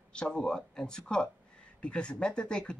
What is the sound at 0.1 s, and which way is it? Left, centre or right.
Speech, centre.